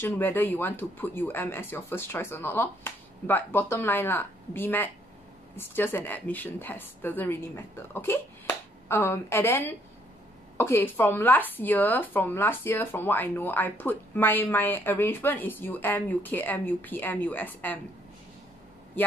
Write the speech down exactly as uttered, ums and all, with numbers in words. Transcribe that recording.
Whether you want to put U M as your first choice or not lor. But bottom line lah, B MAT is just an admission test, doesn't really matter, okay? Um, and then, okay, from last year, from last year, from what I know, I put my my arrangement is U M, U K M, U P M, U S M.